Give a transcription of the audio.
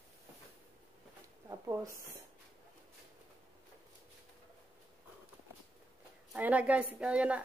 Tapos, ayan na guys, ayan na.